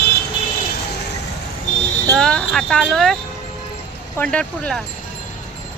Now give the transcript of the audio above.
तर आता आलोय पंढरपूरला.